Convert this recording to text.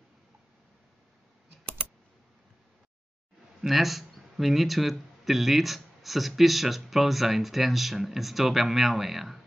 Next, we need to delete suspicious browser extension installed by malware.